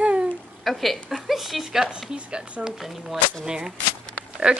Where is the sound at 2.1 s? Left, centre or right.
Right.